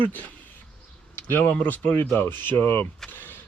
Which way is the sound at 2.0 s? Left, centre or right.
Left.